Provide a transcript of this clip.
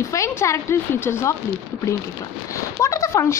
Define character features of leaf இப்படின்னு கேட்கலாம். What are the function?